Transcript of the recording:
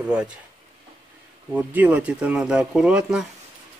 Вот делать это надо аккуратно.